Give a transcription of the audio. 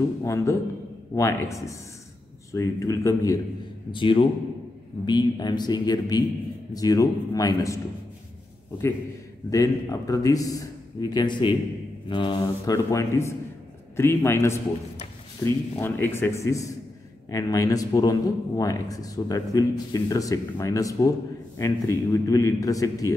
On the y axis. So it will come here 0 b, I am saying here b 0 minus 2. Okay, then after this we can say third point is 3 minus 4, 3 on x axis and minus 4 on the y axis. So that will intersect, minus 4 and 3, it will intersect here.